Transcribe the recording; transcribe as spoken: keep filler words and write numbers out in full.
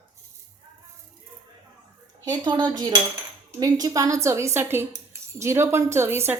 हे थोडं जिरं, मिंटची पानं चवीसाठी, जिरं पण चवीसाठी.